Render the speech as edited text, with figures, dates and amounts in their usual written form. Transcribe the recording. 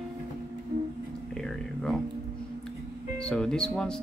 There you go. So this one's